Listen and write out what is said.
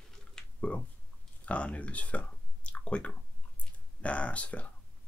Well, I knew this fella, Quaker, nice fella.